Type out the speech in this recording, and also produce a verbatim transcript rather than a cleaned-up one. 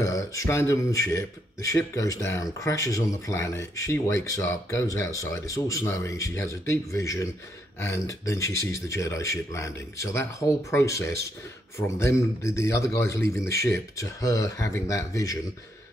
Her stranded on the ship, the ship goes down, crashes on the planet, she wakes up, goes outside, it's all snowing, she has a deep vision, and then she sees the Jedi ship landing. So that whole process from them, the, the other guys leaving the ship, to her having that vision,